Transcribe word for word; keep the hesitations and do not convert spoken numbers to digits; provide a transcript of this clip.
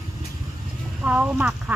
เป้าหมักค่ะ